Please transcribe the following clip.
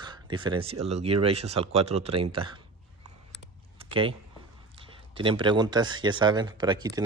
Diferencia los gear ratios al 430. Ok. Tienen preguntas, ya saben, por aquí tienen.